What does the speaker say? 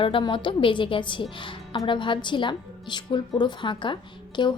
12টা মতো বেজে গেছে। আমরা ভাবছিলাম স্কুল পুরো ফাঁকা, কেউ।